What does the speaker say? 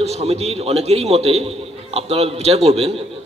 সমিতির অনেকেরই মতে আপনারা বিচার করবেন।